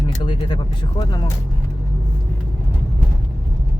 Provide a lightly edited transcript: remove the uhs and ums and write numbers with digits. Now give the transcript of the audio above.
Коли йдете по пішохідному.